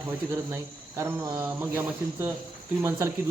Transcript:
ठेवायची गरज नाही, कारण मग या मशीनचं तुम्ही म्हणसाल की.